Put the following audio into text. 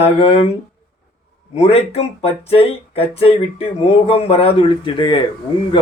ஆகும்? முறைக்கும் பச்சை கச்சை விட்டு மோகம் வராது ஒழித்திடுக. உங்க.